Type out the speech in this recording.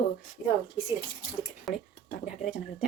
ಇದು ಬಿಸಿ ಇದೆ, ಅದಕ್ಕೆ ಖಾರ ಪುಡಿ ಹಾಕಿದ್ರೆ ಚೆನ್ನಾಗಿರುತ್ತೆ.